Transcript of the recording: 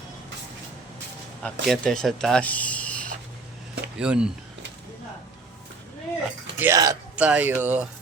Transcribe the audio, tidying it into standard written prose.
Akyat tayo sa taas. Yun. Akyat tayo.